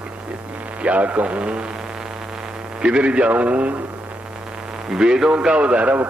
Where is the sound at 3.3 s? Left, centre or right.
Right.